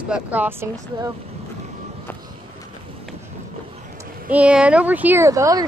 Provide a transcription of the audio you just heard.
Butt crossings though. And over here, the other